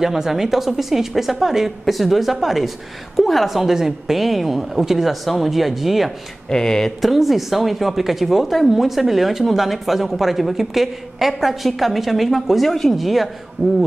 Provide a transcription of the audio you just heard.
De armazenamento é o suficiente para esse aparelho, para esses dois aparelhos. Com relação ao desempenho, utilização no dia a dia, transição entre um aplicativo e outro é muito semelhante, não dá nem para fazer um comparativo aqui, porque é praticamente a mesma coisa. E hoje em dia os